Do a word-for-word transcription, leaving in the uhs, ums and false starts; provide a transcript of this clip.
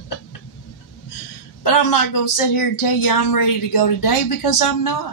But I'm not gonna sit here and tell you I'm ready to go today, because I'm not.